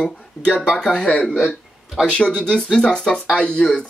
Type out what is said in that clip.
Get back her hair. Like I showed you this, these are stuff I used.